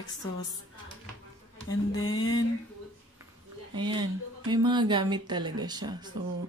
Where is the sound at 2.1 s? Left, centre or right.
Centre.